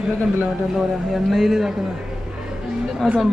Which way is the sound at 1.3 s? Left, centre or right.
Centre.